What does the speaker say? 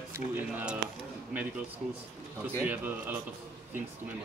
Helpful in medical schools because you have a lot of things to memorize.